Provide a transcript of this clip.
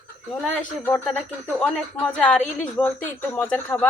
নোনা ইলিশের ভর্তাটা কিন্তু অনেক মজা, আর ইলিশ বলতেই তো মজার খাবার।